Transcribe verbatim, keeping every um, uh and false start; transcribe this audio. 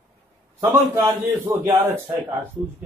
सबल कार्येषु ग्यारह छह का सूर्य।